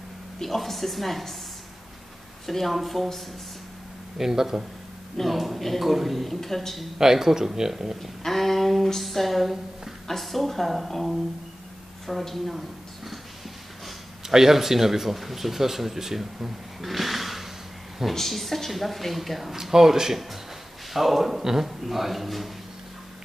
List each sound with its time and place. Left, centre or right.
0.4 s speech: centre
2.4 s speech: centre
4.2 s speech: centre
5.2 s a man's voice: centre
7.0 s speech: centre
8.2 s a sound: centre
10.0 s speech: centre
12.1 s speech: centre
14.2 s speech: centre
16.8 s snort: centre
18.1 s speech: centre
19.5 s speech: centre